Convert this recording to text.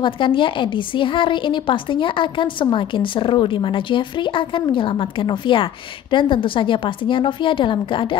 Lewatkan ya edisi hari ini, pastinya akan semakin seru di mana Jeffrey akan menyelamatkan Novia. Dan tentu saja pastinya Novia dalam keadaan